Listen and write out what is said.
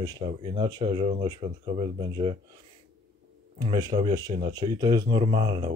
Myślał inaczej, a zielonoświątkowiec będzie myślał jeszcze inaczej. I to jest normalne.